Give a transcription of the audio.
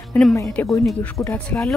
ምንም አይነት የጎንዮሽ ጉዳት ስላለው።